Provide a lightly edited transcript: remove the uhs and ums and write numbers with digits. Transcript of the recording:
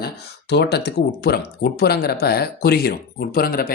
தோட்டத்துக்கு உட்புறம், உட்புறங்கிறப்ப குறுகிரும். உட்புறங்கிறப்ப.